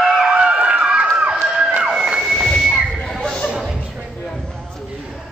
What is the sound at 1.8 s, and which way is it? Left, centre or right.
Music, centre.